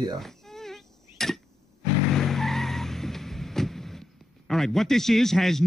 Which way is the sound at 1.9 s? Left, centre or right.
Centre.